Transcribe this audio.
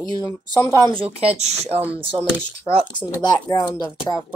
Sometimes you'll catch some of these trucks in the background of Travelport.